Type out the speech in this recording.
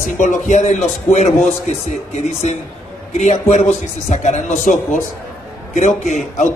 Simbología de los cuervos que dicen cría cuervos y se sacarán los ojos, creo que